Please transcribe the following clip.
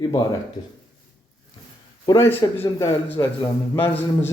ibarətdir. Bura isə bizim dəyərli izləyicilərimiz mənzilimizin.